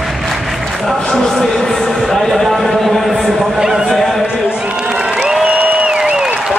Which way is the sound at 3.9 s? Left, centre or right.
Centre.